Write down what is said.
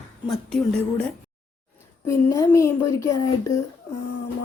മത്തിയുണ്ട് കൂടെ. പിന്നെ മീൻ പൊരിക്കാനായിട്ട്.